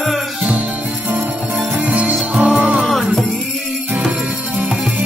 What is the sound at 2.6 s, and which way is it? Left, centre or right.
Music, right.